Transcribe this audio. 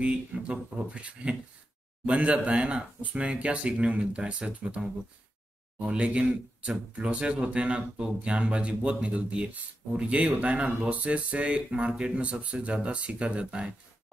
मतलब प्रॉफिट में बन जाता है ना, उसमें क्या सीखने को मिलता है सच बताऊं तो। और लेकिन जब लॉसेस होते हैं ना तो ज्ञानबाजी बहुत निकलती है। और यही होता है ना, लॉसेस से मार्केट में सबसे ज़्यादा सीखा जाता है।